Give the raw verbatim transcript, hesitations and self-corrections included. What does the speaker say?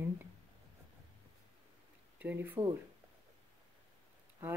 Twenty-four.